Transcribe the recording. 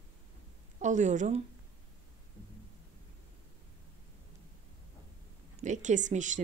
Alıyorum ve kesme işlemi.